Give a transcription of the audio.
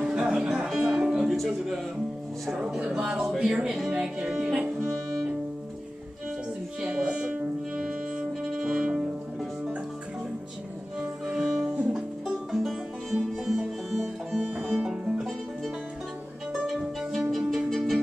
You took the stroke. There's a bottle of beer hidden back there too. Some chips.